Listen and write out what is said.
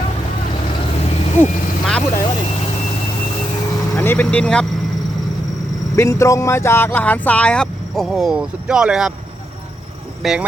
อู้หมาผู้ใดวะนี่ อันนี้เป็นดินครับ บินตรงมาจากละหารทรายครับ โอ้โห สุดยอดเลยครับ แบกมา